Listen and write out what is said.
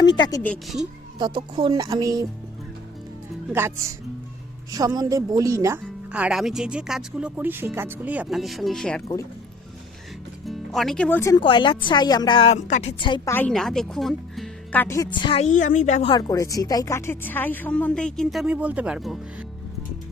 আমি তাকে দেখি ততক্ষণ আমি গাছ সম্বন্ধে বলি না, আর আমি যে যে কাজগুলো করি সেই কাজগুলোই আপনাদের সঙ্গে শেয়ার করি। অনেকে বলছেন কয়লার ছাই, আমরা কাঠের ছাই পাই না। দেখুন, কাঠের ছাই আমি ব্যবহার করেছি, তাই কাঠের ছাই সম্বন্ধেই কিন্তু আমি বলতে পারবো।